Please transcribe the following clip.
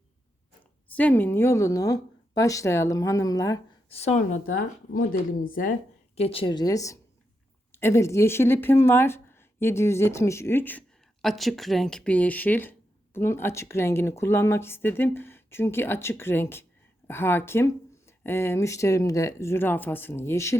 Zemin yolunu başlayalım hanımlar. Sonra da modelimize geçeriz. Evet, yeşil ipim var. 773 açık renk bir yeşil. Bunun açık rengini kullanmak istedim. Çünkü açık renk hakim. Müşterim de zürafasını yeşil.